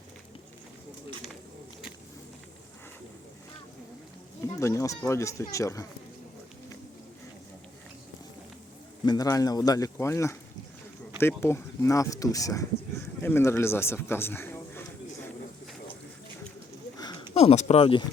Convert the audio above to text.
Ну, до нього справді стоїть черга. Мінеральна вода лікувальна типу Нафтуся. І мінералізація вказана. Ну, насправді.